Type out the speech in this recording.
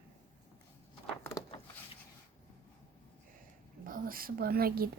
Babası bana git.